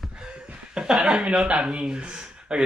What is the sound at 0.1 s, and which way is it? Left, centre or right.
Chuckle, right.